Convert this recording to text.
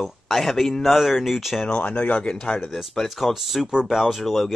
I have another new channel. I know y'all getting tired of this, but it's called Super Bowser Logan.